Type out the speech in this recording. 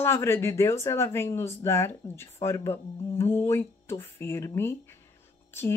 Palavra de Deus, ela vem nos dar de forma muito firme que